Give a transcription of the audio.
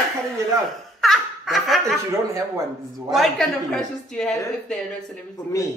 Cutting it out. The fact that you don't have one is why. What kind of crushes do you have if they are not celebrity? For me.